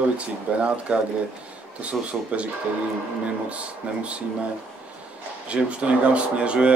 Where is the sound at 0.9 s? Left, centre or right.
Right.